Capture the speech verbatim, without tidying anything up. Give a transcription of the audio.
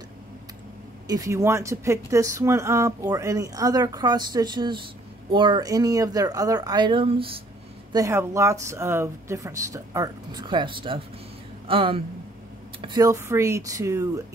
If you want to pick this one up or any other cross stitches or any of their other items, they have lots of different st- art and craft stuff. Um, feel free to